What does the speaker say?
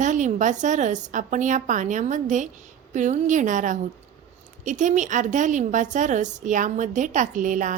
लिंबाचा रस आपण या पाण्यामध्ये पिळून घेणार आहोत. इथे मी अर्ध्या लिंबाचा रस यामध्ये टाकलेला.